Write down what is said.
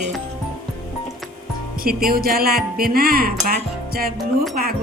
খেতেও যা লাগবে না, বাচ্চাগুলো পাগল।